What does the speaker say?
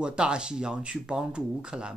过大西洋去帮助乌克兰。